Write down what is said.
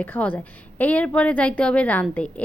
খাওয়া যায়। এরপরে যাইতে হবে রানতে।